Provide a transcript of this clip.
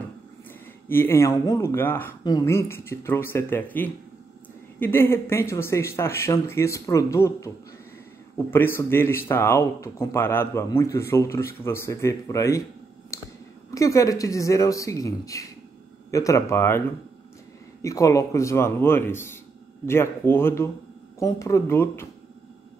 E em algum lugar um link te trouxe até aqui? E de repente você está achando que esse produto, o preço dele está alto comparado a muitos outros que você vê por aí? O que eu quero te dizer é o seguinte: eu trabalho e coloco os valores de acordo com o produto.